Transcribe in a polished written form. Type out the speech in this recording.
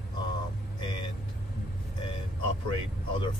and operate other